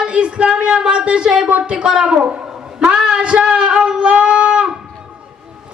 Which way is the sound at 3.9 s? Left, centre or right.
Right.